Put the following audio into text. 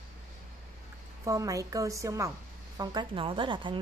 Form máy cơ siêu mỏng, phong cách nó rất là thanh.